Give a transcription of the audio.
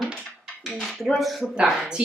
Сподіваюся, що Так,